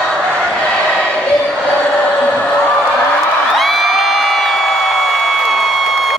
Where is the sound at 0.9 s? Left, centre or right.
Centre.